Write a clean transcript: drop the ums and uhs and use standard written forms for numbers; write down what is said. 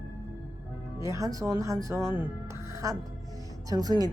이 한 손 한 손 다 정성이.